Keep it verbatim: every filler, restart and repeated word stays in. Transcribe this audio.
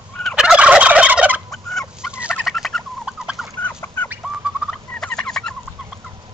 (no speech)